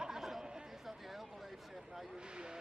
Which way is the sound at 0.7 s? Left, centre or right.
Centre.